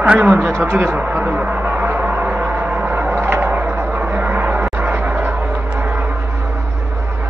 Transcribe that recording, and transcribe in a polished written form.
아니면 이제 저쪽에서 하든가.